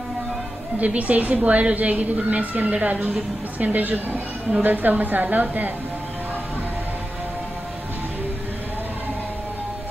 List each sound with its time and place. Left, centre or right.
0.7 s a woman's voice: right